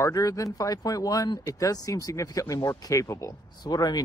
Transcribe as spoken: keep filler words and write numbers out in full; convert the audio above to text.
Harder than five point one, it does seem significantly more capable. So what do I mean?